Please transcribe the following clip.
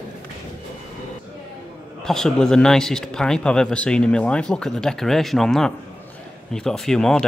Possibly the nicest pipe I've ever seen in my life. Look at the decoration on that. And you've got a few more.